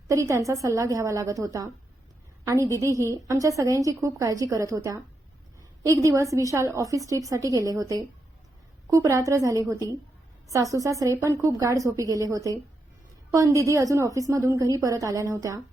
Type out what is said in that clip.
तरी त्यांचा सल्ला घ्यावा लागत होता आणि दिदीही आमच्या सगळ्यांची खूप काळजी करत होत्या. एक दिवस विशाल ऑफिस ट्रिपसाठी गेले होते. खूप रात्र झाली होती. सासू सासरे पण खूप गाढ झोपी गेले होते, पण दिदी अजून ऑफिसमधून घरी परत आल्या नव्हत्या.